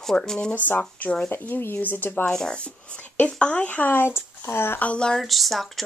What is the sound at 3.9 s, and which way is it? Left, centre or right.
Speech, left.